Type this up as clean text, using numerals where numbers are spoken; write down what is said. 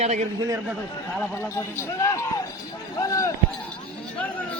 చాలా.